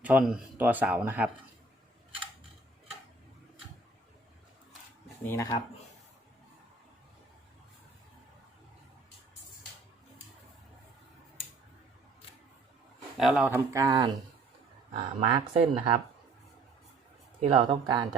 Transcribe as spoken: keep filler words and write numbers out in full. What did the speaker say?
ชนตัวเสานะครับ แบบนี้นะครับ แล้วเราทำการ มาร์กเส้นนะครับ ที่เราต้องการจะ